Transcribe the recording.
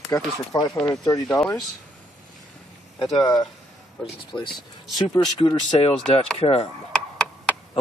Got this for $530 at, what is this place? SuperScooterSales.com.